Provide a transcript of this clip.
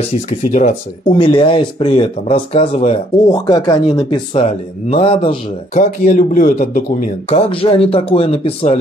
Российской Федерации, умиляясь при этом, рассказывая: ох, как они написали, надо же, как я люблю этот документ, как же они такое написали.